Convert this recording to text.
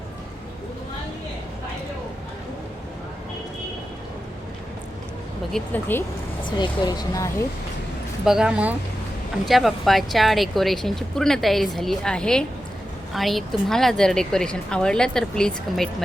बघितलं, हे असं डेकोरेशन आहे. बघा मग, आमच्या बाप्पाच्या डेकोरेशनची पूर्ण तयारी झाली आहे. आणि तुम्हाला जर डेकोरेशन आवडलं तर प्लीज कमेंटमध्ये.